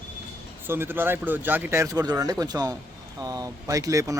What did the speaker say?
So మిత్రులారా, ఇప్పుడు Jackie tyres కూడా చూడండి, కొంచెం పైకి లేపున్న.